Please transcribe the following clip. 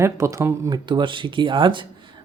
প্রথম মৃত্যুবার্ষিকী আজ।